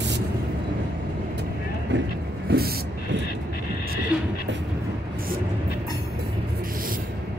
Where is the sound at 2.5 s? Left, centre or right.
Right.